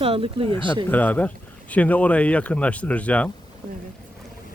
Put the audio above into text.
Sağlıklı yaşayın. Hep beraber. Şimdi orayı yakınlaştıracağım. Evet.